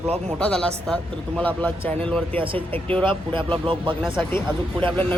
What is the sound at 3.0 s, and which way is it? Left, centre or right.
Speech, centre.